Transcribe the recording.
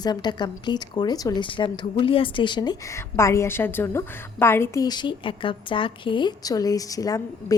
মিউজিয়ামটা complete করে চলে এসেছিলাম ধুবুলিয়া স্টেশনে বাড়ি আসার জন্য। বাড়িতে এসেই এক কাপ চা খেয়ে চলে এসেছিলাম।